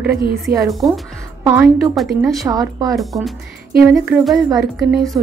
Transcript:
ஈஸியாக இருக்கும். பாயிண்ட்டும் பார்த்திங்கன்னா ஷார்ப்பாக இருக்கும். இது வந்து க்ரிவல் ஒர்க்குன்னே.